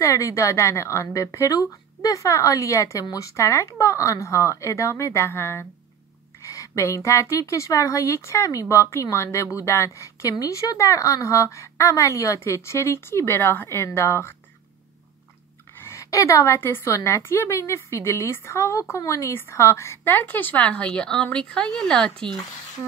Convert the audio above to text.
سری دادن آن به پرو به فعالیت مشترک با آنها ادامه دهند. به این ترتیب کشورهای کمی باقی مانده بودند که می‌شد در آنها عملیات چریکی به راه انداخت. عداوت سنتی بین فیدلیست ها و کمونیست ها در کشورهای آمریکای لاتین.